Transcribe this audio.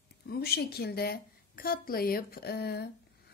Bu şekilde katlayıp.